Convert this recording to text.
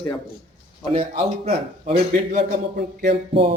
આપણું. અને આ ઉપરાંત હવે બેટ દ્વારકામાં પણ કેમ્પ.